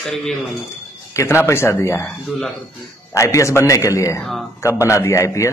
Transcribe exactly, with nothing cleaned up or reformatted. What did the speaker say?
करीब एक महीना। कितना पैसा दिया है? दो लाख रुपये। I P S बनने के लिए? हाँ। कब बना दिया I P S?